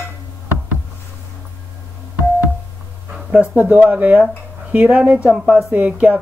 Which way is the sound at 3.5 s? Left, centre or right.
Right.